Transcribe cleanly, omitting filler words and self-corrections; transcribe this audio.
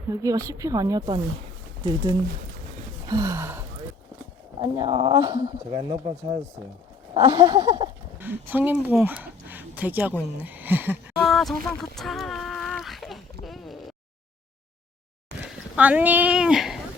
여기가 CP가 아니었다니. 느든. 안녕. 제가 핸드폰 찾았어요. 성인봉 대기하고 있네. 아, 정상 도착. 안녕.